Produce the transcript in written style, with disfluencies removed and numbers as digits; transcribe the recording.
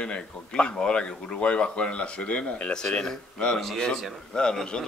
Y Coquimbo, ahora que Uruguay va a jugar en La Serena. En La Serena. Sí. Claro, nosotros.